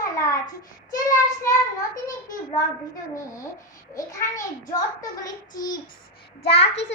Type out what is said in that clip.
ভালো আছি। চলে আসলাম নতুন একটি ব্লগ ভিডিও নিয়ে। এখানে যতগুলি চিপস যা কিছু।